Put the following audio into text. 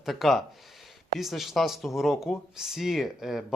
Така. Після 16-го року всі.